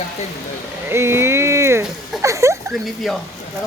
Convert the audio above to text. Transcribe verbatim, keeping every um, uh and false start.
เต้นอยู่เลย เออ เต้นนิดเดียวแล้วก็